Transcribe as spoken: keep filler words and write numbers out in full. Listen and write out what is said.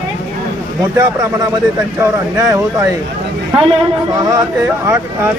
मोठ्या प्रमाणामध्ये त्यांच्यावर अन्याय होत आहे. सहा ते आठ तास.